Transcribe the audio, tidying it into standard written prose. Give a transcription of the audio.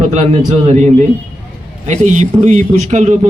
అందించడం జరిగింది. అయితే ఇప్పుడు ఈ పుష్కల రూపం.